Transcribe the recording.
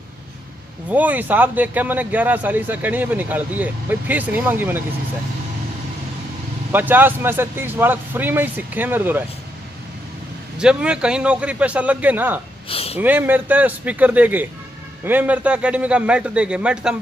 वो हिसाब देख के मैंने 11 साल इस अकेडमी पे निकाल दिए। भाई फीस नहीं मांगी मैंने किसी से। 50 में से 30 बालक फ्री में ही सीखे मेरे द्वारा। जब मैं कहीं नौकरी पेशा लग गए ना, वे मेरे ते स्पीकर दे गए, वे मेरे ते अकेडमी का मैट दे गए, मैट।